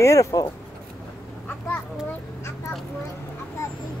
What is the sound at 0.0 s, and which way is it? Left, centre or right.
Speech, left.